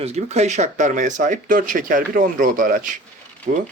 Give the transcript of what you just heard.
Gibi kayış aktarmaya sahip 4 çeker bir on-road araç bu.